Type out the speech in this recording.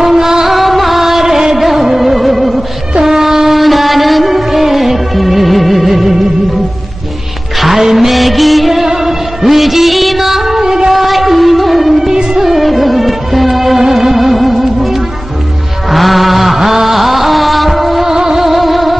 말해도 떠나는 객들 갈매기야 울지 마라 이 마음이 서럽다. 아.